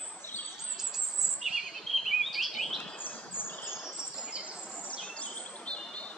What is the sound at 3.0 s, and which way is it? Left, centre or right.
Bird, left.